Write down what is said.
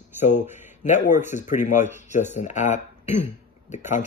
So Networx is pretty much just an app. The